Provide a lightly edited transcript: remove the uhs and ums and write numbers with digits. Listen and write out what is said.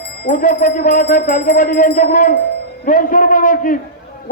उद्योगपती बाळासाहेब सालके पाटील यांच्याकडून 200 रुपये बक्षीस.